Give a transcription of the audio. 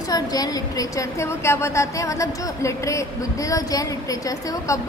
और जैन लिटरेचर थे वो क्या बताते हैं, मतलब जो बुद्धिस्ट और जैन लिटरेचर थे वो कब